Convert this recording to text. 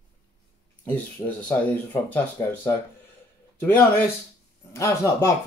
These, as I say, these are from Tesco, so to be honest, that's not bad.